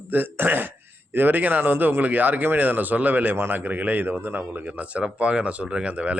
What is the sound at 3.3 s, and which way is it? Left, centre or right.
Speech, right.